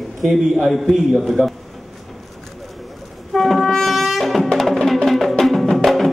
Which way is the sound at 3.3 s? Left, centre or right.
Centre.